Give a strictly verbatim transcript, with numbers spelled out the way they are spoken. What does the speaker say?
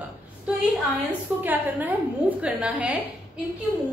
तो इन आयंस को क्या करना है, मूव करना है। इनकी।